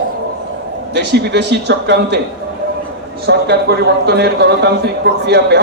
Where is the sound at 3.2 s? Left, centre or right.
Right.